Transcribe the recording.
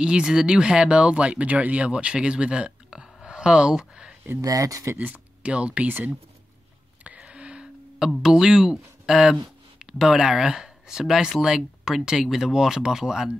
He uses a new hair mold, like majority of the Overwatch figures, with a hole in there to fit this gold piece in. A blue bow and arrow, some nice leg printing with a water bottle and